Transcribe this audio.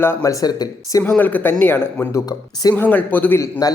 മത്സരത്തിൽ സിംഹങ്ങൾക്ക് തന്നെയാണ് മുൻതൂക്കം. സിംഹങ്ങൾ പൊതുവിൽ നല്ല